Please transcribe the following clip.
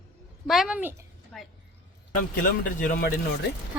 Bye mummy. ನಮ್ kilometre zero ಮಾಡಿ ನೋಡ್ರಿ.